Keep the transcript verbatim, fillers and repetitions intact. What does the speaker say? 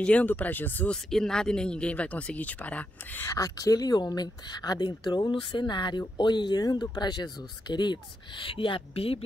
Olhando para Jesus e nada e nem ninguém vai conseguir te parar. Aquele homem adentrou no cenário olhando para Jesus, queridos. E a Bíblia